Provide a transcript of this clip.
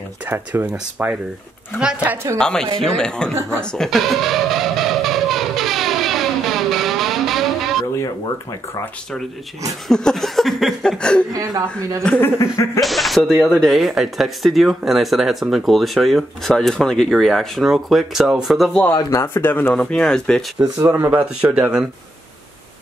Tattooing a spider. I'm not tattooing a spider. I'm a human. On Russell. Early at work, my crotch started itching. Hand off me, Devin. So the other day, I texted you and I said I had something cool to show you. So I just want to get your reaction real quick. So for the vlog, not for Devin, don't open your eyes, bitch. This is what I'm about to show Devin.